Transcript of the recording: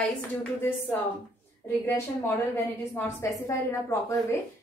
Due to this regression model when it is not specified in a proper way.